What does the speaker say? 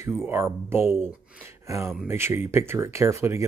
To our bowl. Make sure you pick through it carefully to get